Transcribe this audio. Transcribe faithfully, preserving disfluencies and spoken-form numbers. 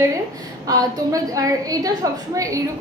আর তোমরা আর এইটা সবসময় এইরকম।